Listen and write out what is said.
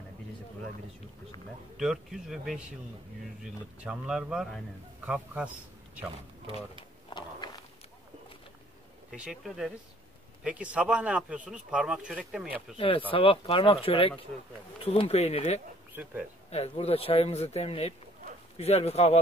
Birisi burada, birisi yurt dışında. 400 ve 500 yıllık çamlar var. Aynen. Kafkas çamı. Doğru. Tamam. Teşekkür ederiz. Peki sabah ne yapıyorsunuz? Parmak çörekte mi yapıyorsunuz? Evet, sabah parmak çörek, tulum peyniri. Süper. Evet, burada çayımızı demleyip güzel bir kahvaltı.